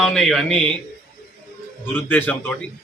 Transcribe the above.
ఉన్నాయి. ఇవన్నీ దురుద్దేశంతో.